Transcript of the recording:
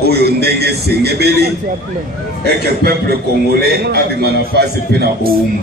Oyo ndenge esengebeli eke peuple congolais abima na pasi mpe na bowumbu.